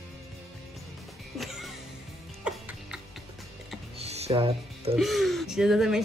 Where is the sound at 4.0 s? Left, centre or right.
Centre.